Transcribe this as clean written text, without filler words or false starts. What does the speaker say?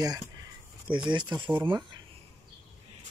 Pues de esta forma.